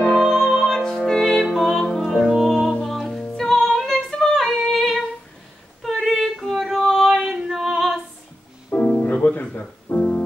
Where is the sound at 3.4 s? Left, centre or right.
Centre.